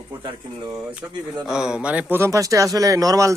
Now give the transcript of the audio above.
Potter কিনলো, এসব বিভিন্ন। ও, মানে প্রথম ফার্স্টে আসলে নর্মাল।